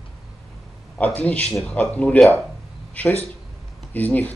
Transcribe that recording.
Отличных от нуля 6, из них